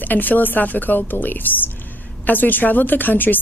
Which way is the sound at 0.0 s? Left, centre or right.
Left.